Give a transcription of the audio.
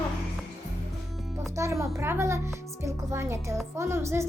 Повторимо правила спілкування телефоном з.